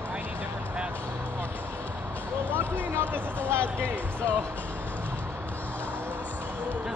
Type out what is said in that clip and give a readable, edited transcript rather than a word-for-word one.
Tiny different paths to the fucking. Well, luckily enough, this is the last game, so.